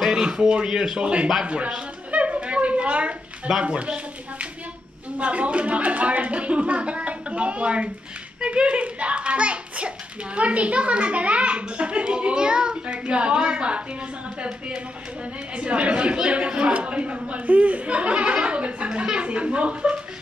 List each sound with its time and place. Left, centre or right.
0.1 s a child's voice: centre
2.0 s a sound: right
5.2 s a child's voice: right
15.5 s a child's voice: right